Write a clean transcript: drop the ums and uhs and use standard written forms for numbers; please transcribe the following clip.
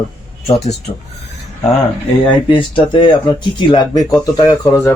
যথেষ্ট। হ্যাঁ, এই আইপিএসটাতে আপনার কি কি লাগবে, কত টাকা খরচ হবে।